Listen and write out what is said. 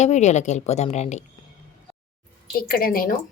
వీడియోలోకి వెళ్ళిపోదాం రండి. ఇక్కడ నేను